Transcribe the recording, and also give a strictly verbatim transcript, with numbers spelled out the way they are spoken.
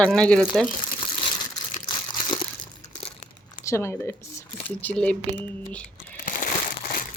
ತಣ್ಣಗಿರುತ್ತೆ, ಚೆನ್ನಾಗಿದೆ ಬಿಸಿ ಬಿಸಿ ಜಿಲೇಬಿ.